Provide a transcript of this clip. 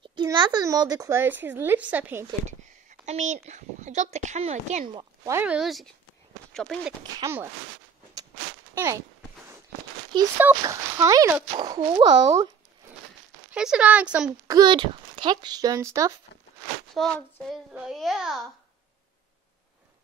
His mouth is molded closed. His lips are painted. I mean, I dropped the camera again. Why are I always dropping the camera? Anyway, he's still kind of cool. He's got like some good texture and stuff. So, yeah.